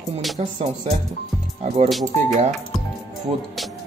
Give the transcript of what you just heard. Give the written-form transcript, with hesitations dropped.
Comunicação, certo? Agora eu vou pegar, vou